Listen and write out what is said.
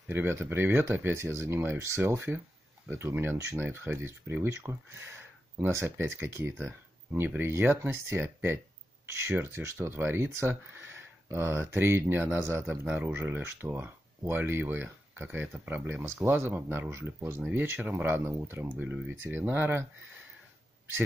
Ребята, привет! Опять я занимаюсь селфи. Это у меня начинает входить в привычку. У нас опять какие-то неприятности, опять черти что творится. 3 дня назад обнаружили, что у Оливы какая-то проблема с глазом. Обнаружили поздно вечером, рано утром были у ветеринара.